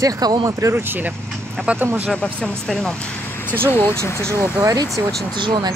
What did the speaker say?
Тех, кого мы приручили. А потом уже обо всем остальном. Тяжело, очень тяжело говорить и очень тяжело.